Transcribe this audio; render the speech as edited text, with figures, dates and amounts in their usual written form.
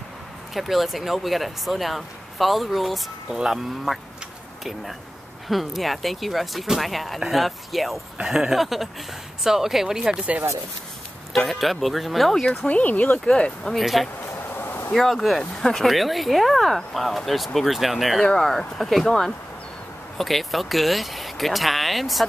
Kept realizing, nope, we got to slow down. Follow the rules. La máquina. Yeah, thank you, Rusty, for my hat. I love you. What do you have to say about it? Do I have boogers in my nose? No, you're clean. You look good. Let me check. Are you sure? You're all good. Okay. Really? Yeah. Wow, there's boogers down there. There are. Okay, go on. Okay, felt good. Good times.